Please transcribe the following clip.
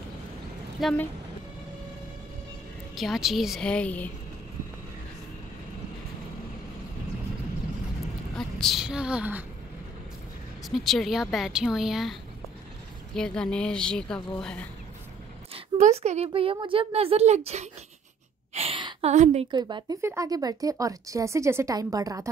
लम्बे क्या चीज़ है ये? अच्छा, इसमें चिड़िया बैठी हुई हैं। ये गणेश जी का वो है। बस करिए भैया, मुझे अब नज़र लग जाएगी। हाँ नहीं, कोई बात नहीं। फिर आगे बढ़ते हैं और जैसे जैसे टाइम बढ़ रहा था।